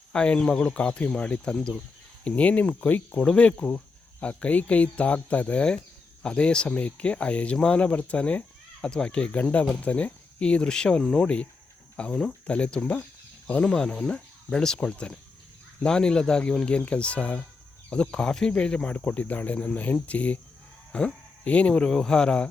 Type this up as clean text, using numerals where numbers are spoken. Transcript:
ಆ ಹೆಣ್ಮಗಳು ಕಾಫಿ ಮಾಡಿ ತಂದು ಇನ್ನೇನು ನಿಮ್ಮ ಕೈ ಕೊಡಬೇಕು, ಆ ಕೈ ಕೈ ತಾಗ್ತದೆ. ಅದೇ ಸಮಯಕ್ಕೆ ಆ ಯಜಮಾನ ಬರ್ತಾನೆ ಅಥವಾ ಆಕೆ ಗಂಡ ಬರ್ತಾನೆ. ಈ ದೃಶ್ಯವನ್ನು ನೋಡಿ ಅವನು ತಲೆ ತುಂಬ ಅನುಮಾನವನ್ನು ಬೆಳೆಸ್ಕೊಳ್ತಾನೆ. ನಾನಿಲ್ಲದಾಗ ಇವನಿಗೇನು ಕೆಲಸ, ಅದು ಕಾಫಿ ಬೇರೆ ಮಾಡಿಕೊಟ್ಟಿದ್ದಾಳೆ ನನ್ನ ಹೆಂಡತಿ, ಏನಿವರ ವ್ಯವಹಾರ.